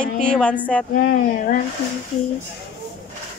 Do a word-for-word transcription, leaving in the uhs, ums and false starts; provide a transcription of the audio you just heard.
Twenty, one set. Yeah, one twenty.